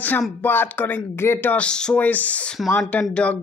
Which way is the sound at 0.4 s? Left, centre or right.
Left.